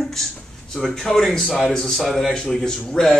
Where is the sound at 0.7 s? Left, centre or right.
Centre.